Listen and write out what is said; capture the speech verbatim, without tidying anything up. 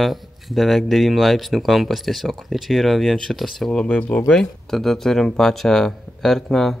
Beveik devynių laipsnių kampas tiesiog. Tai čia yra vien šitas jau labai blogai. Tada turim pačią ertmę.